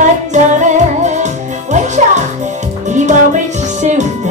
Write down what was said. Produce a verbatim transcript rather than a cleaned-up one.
한잔해 원샷 이 밤을 지새운다.